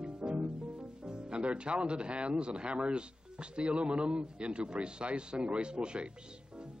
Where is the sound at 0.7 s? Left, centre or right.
Right.